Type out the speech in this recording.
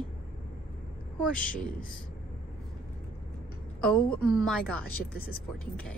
Horseshoes. Oh my gosh, if this is 14K.